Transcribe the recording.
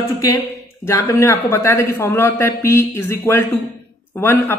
चुके हैं, जहां पे हमने आपको बताया था कि फॉर्मूला होता है P is equal to 1।